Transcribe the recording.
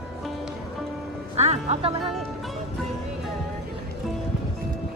อ่ะเอากลับมาทางนี้